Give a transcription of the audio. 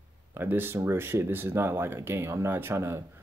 Like, this is some real shit. This is not like a game. I'm not trying to